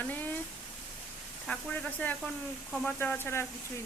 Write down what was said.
মানে ঠাকুরের কাছে এখন ক্ষমা চাওয়া ছাড়া আর কিছুই।